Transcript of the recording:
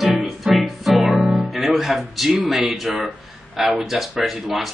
2, 3, 4, and then we have G major. We just press it once.